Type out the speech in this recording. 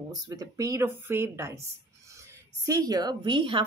With a pair of fair dice. See here, we have